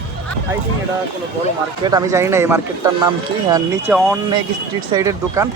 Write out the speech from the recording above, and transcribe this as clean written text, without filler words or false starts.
I think এটা কোনো বড় মার্কেট, আমি জানি না এই মার্কেটটার নাম কি। হ্যাঁ, নিচে অনেক স্ট্রিট সাইডের দোকান।